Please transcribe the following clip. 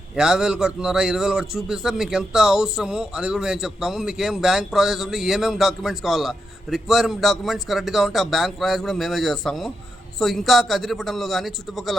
50,000 కడుతున్నారా, 20,000 కట్టి చూపిస్తే మీకు ఎంత అవసరము అది కూడా మేము చెప్తాము. మీకు ఏం బ్యాంక్ ప్రాసెస్ ఉంటే ఏమేమి డాక్యుమెంట్స్ కావాలా, రిక్వైర్మెంట్ డాక్యుమెంట్స్ కరెక్ట్గా ఉంటే ఆ బ్యాంక్ ప్రాసెస్ కూడా మేమే చేస్తాము. సో ఇంకా కదిరిపట్నంలో కానీ చుట్టుపక్కల.